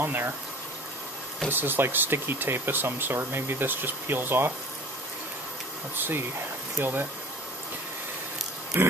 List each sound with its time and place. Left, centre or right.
0.0 s speech: right
1.5 s speech: right
5.9 s speech: right
8.7 s speech: right